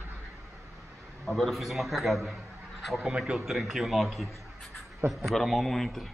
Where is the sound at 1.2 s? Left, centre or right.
Centre.